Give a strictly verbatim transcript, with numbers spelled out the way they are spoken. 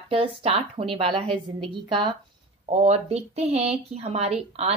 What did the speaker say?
Chapter start होने वाला है जिंदगी का, और देखते हैं कि हमारे आने।